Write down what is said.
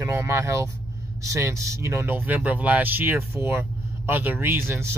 On my health since, you know, November of last year for other reasons.